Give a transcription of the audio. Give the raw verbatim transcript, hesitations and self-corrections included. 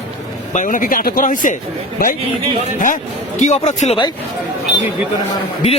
ভাই, ওনাকে কি আটক করা হয়েছে ভাই? হ্যাঁ, কি অপরাধ ছিল ভাই?